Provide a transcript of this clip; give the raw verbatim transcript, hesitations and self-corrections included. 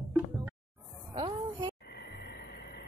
Oh, hey.